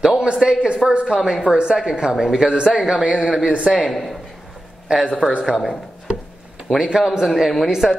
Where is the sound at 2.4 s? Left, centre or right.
Right.